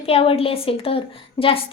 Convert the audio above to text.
आवडली असेल तर जास्त.